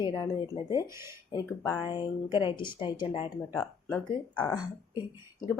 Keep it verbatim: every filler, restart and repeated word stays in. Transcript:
ഷെയ്ഡാണ് വരുന്നത്. എനിക്ക് ഭയങ്കരമായിട്ട് ഇഷ്ടമായിട്ടുണ്ടായിരുന്നു കേട്ടോ. നമുക്ക് എനിക്ക്.